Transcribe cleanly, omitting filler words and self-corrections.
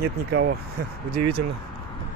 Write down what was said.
Нет никого. Удивительно.